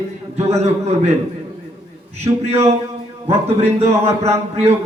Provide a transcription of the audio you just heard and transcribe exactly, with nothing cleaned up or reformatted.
যোগাযোগ করবেন। সুপ্রিয় ভক্তবৃন্দ, আমার প্রাণপ্রিয়।